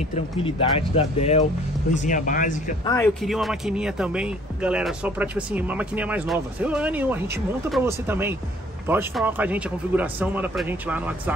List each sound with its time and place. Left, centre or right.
0.1 s speech: centre
2.8 s speech: centre